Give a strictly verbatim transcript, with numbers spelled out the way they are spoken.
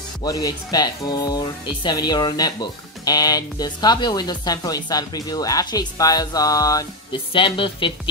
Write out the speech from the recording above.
What do you expect for a seven-year-old netbook? And this copy of Windows ten Pro Insider Preview actually expires on December fifteenth.